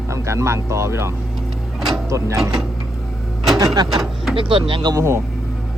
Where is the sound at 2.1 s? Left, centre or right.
Right.